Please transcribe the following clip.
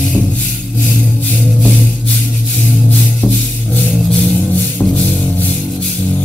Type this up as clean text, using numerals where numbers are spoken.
(no speech)